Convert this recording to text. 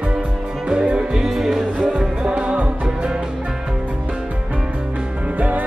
There is a fountain.